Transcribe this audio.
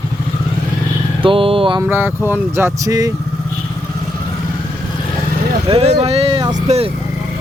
তো আমরা এখন যাচ্ছি। এই ভাই, আসতে।